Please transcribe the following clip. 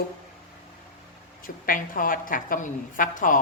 ชุบแป้งทอดค่ะ ก็มีฟักทอง